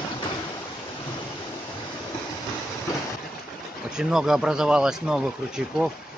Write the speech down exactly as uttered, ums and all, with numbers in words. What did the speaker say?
Очень много образовалось новых ручейков.